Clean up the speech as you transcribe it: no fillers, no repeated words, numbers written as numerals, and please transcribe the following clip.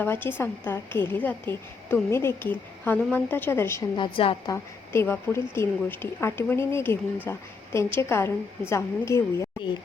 उत्सवाची सांगता केली जाते. तुम्ही देखील हनुमंताच्या दर्शनाला जाता तेव्हा पुढील तीन गोष्टी आठवणीने घेऊन जा. त्यांचे कारण जाणून घेऊया. तेल.